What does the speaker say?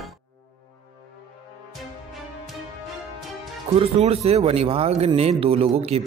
खुरसूड़ से वन विभाग ने 2 लोगों के